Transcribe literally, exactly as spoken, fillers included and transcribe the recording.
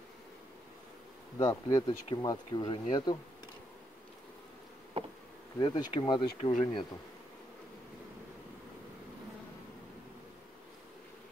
Да, в клеточке матки уже нету. Клеточки маточки уже нету.